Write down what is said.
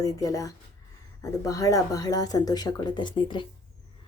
ಇದೆಯಲ್ಲ, ಅದು ಬಹಳ ಬಹಳ ಸಂತೋಷ ಕೊಡುತ್ತೆ ಸ್ನೇಹಿತರೆ.